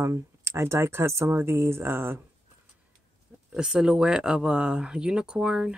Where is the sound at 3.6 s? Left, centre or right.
Centre.